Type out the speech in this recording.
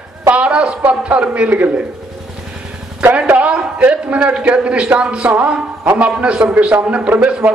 पारस पत्थर मिल गेलै। कनिटा 1 मिनट के दृष्टांत से हम अपने सबके सामने प्रवेश।